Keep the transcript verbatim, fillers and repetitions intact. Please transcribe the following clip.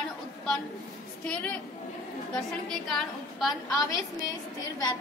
उत्पन्न स्थिर घर्षण के कारण उत्पन्न आवेश में स्थिर।